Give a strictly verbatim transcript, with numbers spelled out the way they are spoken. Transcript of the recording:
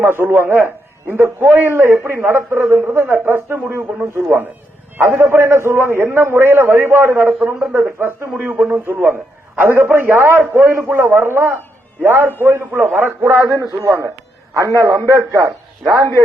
சொல்லுவாங்க? இந்த கோயில்ல எப்படி நடத்துறதுன்றது அந்த ட்ரஸ்ட் முடிவு பண்ணுன்னு சொல்லுவாங்க. அதுக்கப்புறம் என்ன சொல்லுவாங்க? என்ன முறையில வழிபாடு நடத்தணும்ன்றது அந்த ட்ரஸ்ட் முடிவு பண்ணுன்னு சொல்லுவாங்க. அதுக்கப்புறம் யார் கோயிலுக்குள்ள வரலாம், யார் கோயிலுக்குள்ள வரக்கூடாதுன்னு சொல்லுவாங்க. அண்ணல் அம்பேத்கர், காந்தி.